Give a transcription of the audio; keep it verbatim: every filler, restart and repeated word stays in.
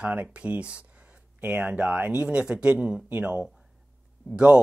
Iconic piece. And, uh, and even if it didn't, you know, go.